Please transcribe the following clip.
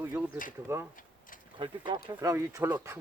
여기 벽 들어가. 갈대 꽉 차. 그럼 이 졸로 탁.